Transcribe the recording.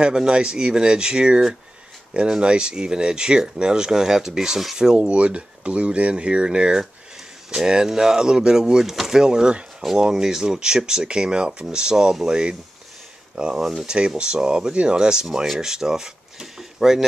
Have a nice even edge here and a nice even edge here. Now there's going to have to be some fill wood glued in here and there, and a little bit of wood filler along these little chips that came out from the saw blade on the table saw, but you know, that's minor stuff. Right now.